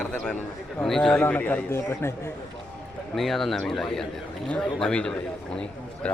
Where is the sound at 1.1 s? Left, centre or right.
Left.